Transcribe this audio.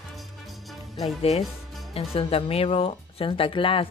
like this. And since the glass